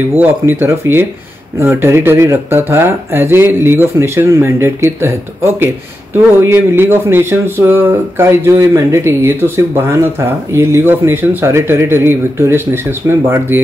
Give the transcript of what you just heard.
वो अपनी तरफ ये टेरिटरी रखता था as a League of Nations mandate के तहत। ओके, तो ये लीग ऑफ नेशंस का जो ये मैंडेट है ये तो सिर्फ बहाना था। ये लीग ऑफ नेशंस सारे टेरिटरी विक्टोरियस नेशंस में बांट दिए।